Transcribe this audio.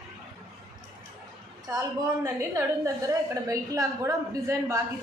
చాలా బాగుందండి. నడుం దగ్గర ఇక్కడ బెల్ట్ లాగా కూడా డిజైన్ బాగా.